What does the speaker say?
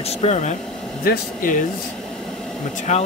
Experiment. This is metallic.